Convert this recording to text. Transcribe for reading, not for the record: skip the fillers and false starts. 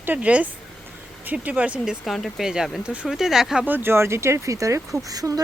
একটা ড্রেস 50% ডিসকাউন্টে পেয়ে যাবেন। তো শুরুতে দেখাবো জর্জেটের ভিতরে খুব সুন্দর।